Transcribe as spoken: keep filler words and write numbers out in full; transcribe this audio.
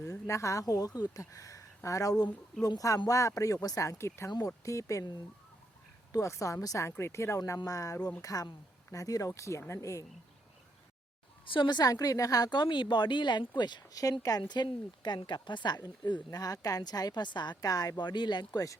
นะคะ whole ก็คือ เรารวมรวมความว่าประโยคภาษาอังกฤษทั้งหมดที่เป็น ตัวอักษรภาษาอังกฤษที่เรานำมารวมคำนะที่เราเขียนนั่นเอง ส่วนภาษาอังกฤษนะคะก็มี body language เช่นกัน เช่นกันกับภาษาอื่นๆนะคะ การใช้ภาษากาย body language.